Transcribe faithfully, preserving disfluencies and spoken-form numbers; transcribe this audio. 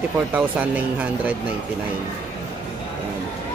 four thousand nine hundred ninety-nine. Ayan.